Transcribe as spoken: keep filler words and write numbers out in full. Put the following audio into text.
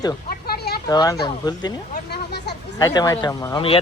તું તો વાંધો નહીં, ભૂલતી નહીં. આઈટમ આઈટમ અમે.